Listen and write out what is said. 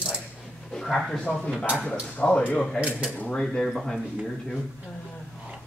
Like, cracked herself in the back of the skull. Are you okay? It hit right there behind the ear too.